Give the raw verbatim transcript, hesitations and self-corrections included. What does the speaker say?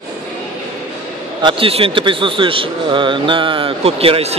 Апти, сегодня ты присутствуешь на Кубке России.